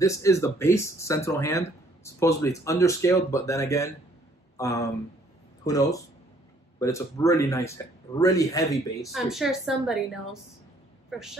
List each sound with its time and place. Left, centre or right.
0.0 s speech: centre
9.1 s a woman's voice: centre
11.1 s speech: centre